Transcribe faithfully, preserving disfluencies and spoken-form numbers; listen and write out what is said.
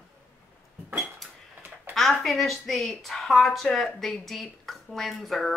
I finished the Tatcha, the Deep Cleanser.